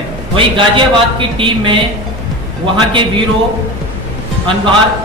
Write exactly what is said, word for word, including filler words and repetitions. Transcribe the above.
वहीं गाजियाबाद की टीम में वहां के वीरो अनवार।